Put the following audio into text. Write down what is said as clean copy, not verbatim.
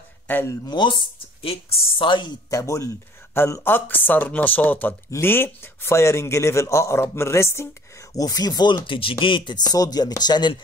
ال most excitable، الأكثر نشاطا. ليه؟ firing level أقرب من resting، وفي voltage gated sodium channel.